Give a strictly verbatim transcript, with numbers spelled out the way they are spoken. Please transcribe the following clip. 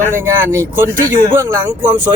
ในงานนี่คนที่อยู่เบื้องหลังความสวย